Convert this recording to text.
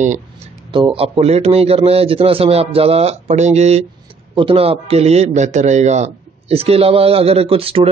तो आपको लेट नहीं करना है, जितना समय आप ज़्यादा पढ़ेंगे उतना आपके लिए बेहतर रहेगा। इसके अलावा अगर कुछ स्टूडेंट।